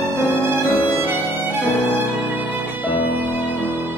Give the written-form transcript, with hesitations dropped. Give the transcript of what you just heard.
(no speech)